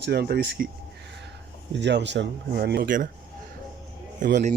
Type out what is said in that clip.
ఇదంతా విస్కీ, జామ్సన్ ఇవన్నీ. ఓకేనా? ఇవన్నీ.